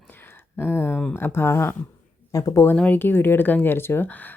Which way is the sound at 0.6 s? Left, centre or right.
Left.